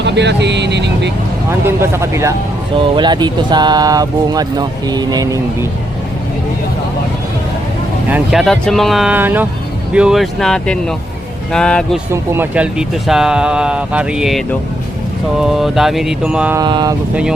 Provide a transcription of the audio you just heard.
Kabila si Nining Vic. Andun ba sa kabila? So wala dito sa bungad, no, si Neneng B. Yan, shoutout sa mga no, viewers natin, no, na gustong pumasyal dito sa Carriedo. So dami dito mga gusto nyo.